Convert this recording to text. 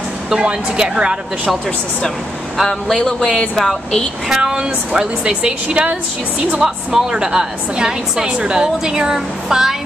The one to get her out of the shelter system. Layla weighs about 8 pounds, or at least they say she does. She seems a lot smaller to us, like maybe closer to holding her 5